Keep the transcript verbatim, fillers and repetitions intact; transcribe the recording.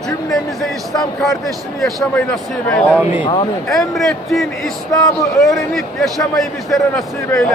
Cümlemize İslam kardeşliğini yaşamayı nasip eyle. Amin. Amin. Emrettiğin İslam'ı öğrenip yaşamayı bizlere nasip eyle.